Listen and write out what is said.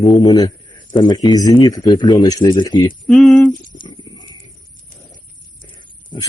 Був у мене там якийсь зеніт, той пленочний такий.